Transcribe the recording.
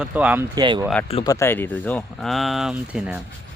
તો આમથી આવ્યો, આટલું પતાવી દીધું. જો આમથી ને આમ.